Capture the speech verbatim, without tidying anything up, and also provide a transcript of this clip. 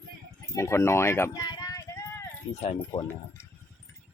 มงคลน้อยกับ พี่ชัยมงคลนะครับ